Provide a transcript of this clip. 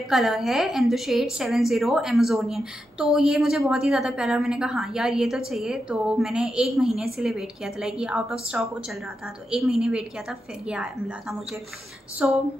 Colour है in the shade 70 Amazonian. तो ये मुझे बहुत ही ज़्यादा प्यारा, मैंने कहा हाँ यार ये तो चाहिए। तो मैंने एक महीने से लिए वेट किया था, लाइक ये out of stock वो चल रहा था, तो एक महीने वेट किया था, फिर ये आया मिला था मुझे। सो।